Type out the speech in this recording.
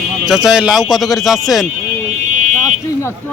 চাচা, এই লাউ কত করে চাচ্ছেন?